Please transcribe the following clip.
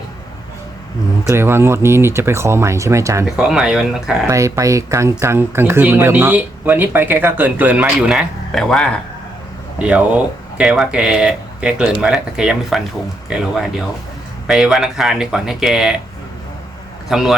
ก็เลยว่างวดนี้นี่จะไปขอใหม่ใช่ไหมอาจารย์ ไปขอใหม่วันอังคาร ไปกลางคืนเหมือนเดิมเนาะ วันนี้ไปแกก็เกริ่นมาอยู่นะ แต่ว่า เดี๋ยวแกว่าแกเกริ่นมาแล้วแต่แกยังไม่ฟันธงแกเลยว่าเดี๋ยว ไปวันอังคารดีก่อนให้แก คำนวณ